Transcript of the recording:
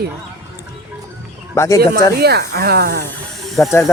બાકી ગચર ગચર.